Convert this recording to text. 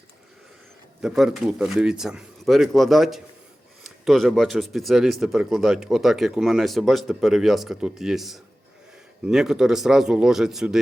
Тепер тут, дивіться, перекладати. Теж бачу, спеціалісти перекладають. Отак, як у мене, ось, бачите, перев'язка тут є. Некоторі сразу ложать сюди.